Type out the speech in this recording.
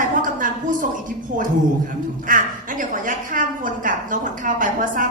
พ่อกำนันผู้ทรงอิทธิพล ถูกครับถูกครับ อ่ะงั้นเดี๋ยวขออนุญาตข้ามคนกับน้องขวัญข้าวไปเพราะทราบ